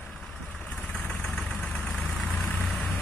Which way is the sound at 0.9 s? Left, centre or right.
Centre.